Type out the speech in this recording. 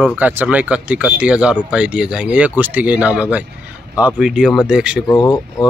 और कैचर ने 31-31 हजार रुपए दिए जाएंगे। ये कुश्ती के इनाम है भाई, आप वीडियो में देख सको हो। और।